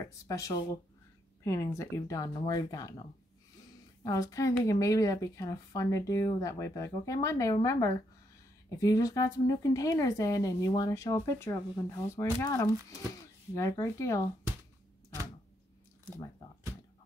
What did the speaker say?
Special paintings that you've done and where you've gotten them. I was kind of thinking maybe that'd be kind of fun to do. That way, be like, okay, Monday, remember, if you just got some new containers in and you want to show a picture of them and tell us where you got them, you got a great deal. I don't know. This is my thought. I don't know.